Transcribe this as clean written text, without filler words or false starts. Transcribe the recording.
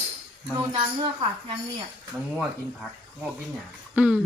โนนางเงือกค่ะนางเนี่ย มันง่วกินผักง่วกินหญ้า อืม